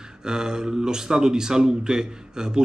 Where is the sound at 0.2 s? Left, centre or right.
Centre.